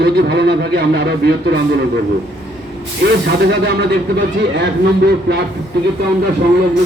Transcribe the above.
যদি ভালো না থাকে আমরা আরো বৃহত্তর আন্দোলন করব। এর সাথে সাথে আমরা দেখতে পাচ্ছি 1 নম্বর টিকিট কাউন্টার সংলগ্ন।